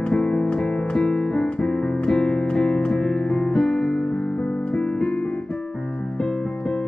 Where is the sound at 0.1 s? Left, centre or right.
Centre.